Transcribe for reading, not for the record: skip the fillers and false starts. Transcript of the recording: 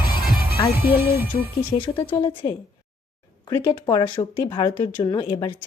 আইপিএলের যুগ কি শেষ হতে চলেছে? ক্রিকেট পরাশক্তি ভারতের জন্য এবার।